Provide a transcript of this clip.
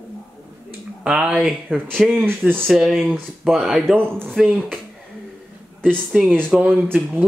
I have changed the settings, but I don't think this thing is going to